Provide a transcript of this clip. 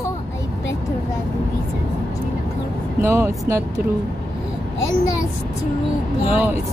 I better than Lisa. No, it's not true. And that's true, guys. No, it's